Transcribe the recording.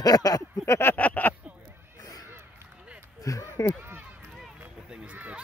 The thing is, the coach.